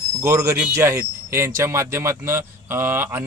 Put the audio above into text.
गोरगरीब जे आहेत हे यांच्या माध्यमातून.